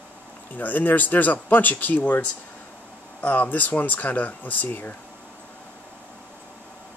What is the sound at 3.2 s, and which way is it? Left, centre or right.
Speech, left.